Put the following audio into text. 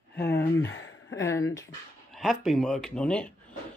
And have been working on it.